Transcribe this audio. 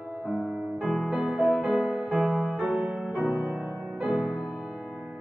(no speech)